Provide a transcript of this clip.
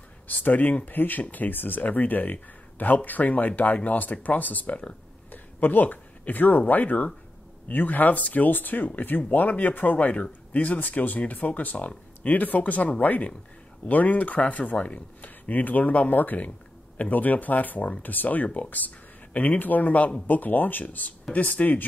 Studying patient cases every day to help train my diagnostic process better. But look, if you're a writer, you have skills too. If you want to be a pro writer, these are the skills you need to focus on. You need to focus on writing, learning the craft of writing. You need to learn about marketing and building a platform to sell your books. And you need to learn about book launches. At this stage,